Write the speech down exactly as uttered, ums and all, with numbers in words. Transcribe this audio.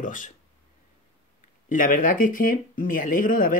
La verdad que es que me alegro de haber